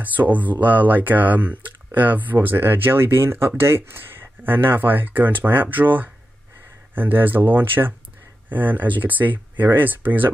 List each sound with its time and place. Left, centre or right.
0.0 s speech: right